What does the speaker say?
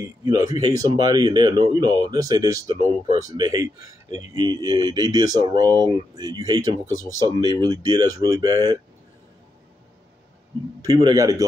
You know, if you hate somebody and they're, you know, let's say this is the normal person, they hate, and they did something wrong, and you hate them because of something they really did that's really bad. People that got to go.